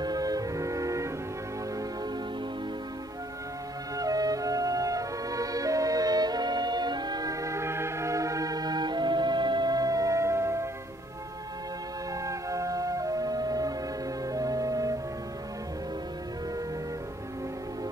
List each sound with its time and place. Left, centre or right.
0.0 s music: right
3.9 s flute: right
12.1 s music: right